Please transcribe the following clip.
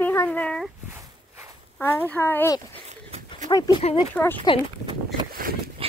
Behind there. I hide right behind the trash can.